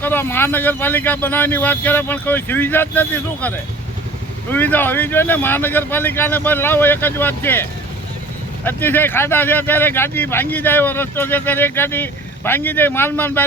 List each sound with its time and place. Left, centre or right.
0.0 s speech: centre
4.5 s speech: centre